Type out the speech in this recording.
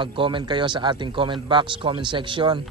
Mag-comment kayo sa ating comment box, comment section.